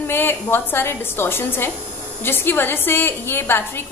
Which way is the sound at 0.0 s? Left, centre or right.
Left.